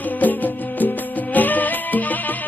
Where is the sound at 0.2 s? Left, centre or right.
Left.